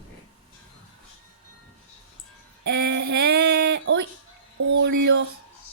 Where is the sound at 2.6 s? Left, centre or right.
Right.